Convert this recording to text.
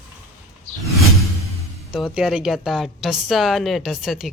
તો અત્યારે ગયા હતા ઢસા અને ઢસાથી.